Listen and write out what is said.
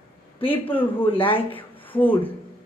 People who like food.